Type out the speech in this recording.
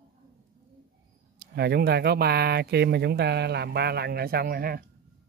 Rồi chúng ta có 3 kim mà chúng ta làm 3 lần là xong rồi ha.